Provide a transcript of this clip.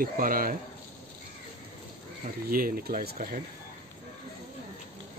दिख पा रहा है। और ये निकला इसका हेड।